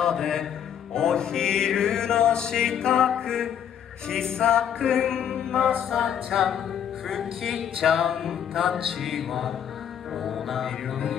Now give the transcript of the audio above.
でお昼の支度、ひさくんまさちゃんふきちゃんたちはおな。